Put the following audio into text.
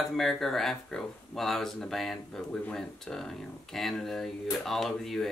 America or Africa while I was in the band, but we went, you know, Canada, all over the